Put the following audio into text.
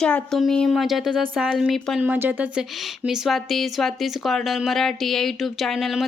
तुम्ही मजेतच असाल, मी पण मजेतच आहे. मी स्वाती, स्वाती's कॉर्नर मराठी या यूट्यूब चॅनलमध्ये.